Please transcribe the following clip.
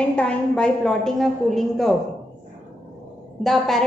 And time by plotting a cooling curve. The